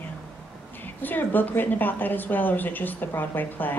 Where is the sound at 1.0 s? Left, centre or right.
Left.